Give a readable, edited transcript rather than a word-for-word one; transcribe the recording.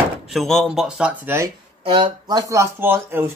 So we're going to unbox that today. Like the last one, it was